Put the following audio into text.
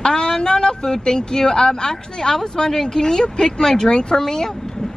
No, no food, thank you. Actually, I was wondering, can you pick my drink for me?